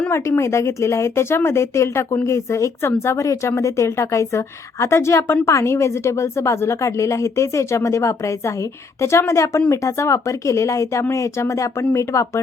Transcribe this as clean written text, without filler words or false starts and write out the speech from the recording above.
वाटी मैदा घेतलेला आहे, त्याच्यामध्ये तेल टाकून घ्यायचं. एक चमचाभर याच्यामध्ये तेल टाकायचं. आता जे आपण पाणी व्हेजिटेबलचं बाजूला काढलेलं आहे तेच याच्यामध्ये वापरायचं आहे. त्याच्यामध्ये आपण मिठाचा वापर केलेला आहे, त्यामुळे याच्यामध्ये आपण मीठ वापर.